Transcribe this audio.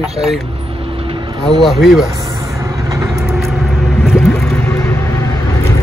Aguas vivas.